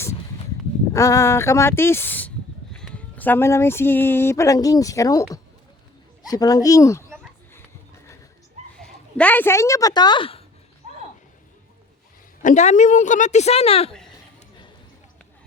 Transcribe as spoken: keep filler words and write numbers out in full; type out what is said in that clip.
Ah, kamatis. Kasama namin si Palangging, si Kano. Si Palangging. Dai, sa inyo pa to? Ang dami mong kamatisan ah.